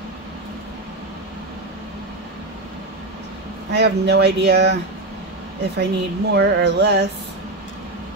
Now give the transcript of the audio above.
I have no idea if I need more or less.